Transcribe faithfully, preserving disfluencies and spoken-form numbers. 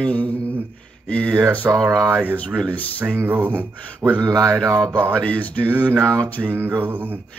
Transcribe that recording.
E S R I is really single. With light our bodies do now tingle.